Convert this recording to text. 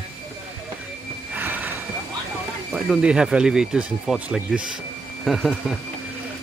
Why don't they have elevators in forts like this?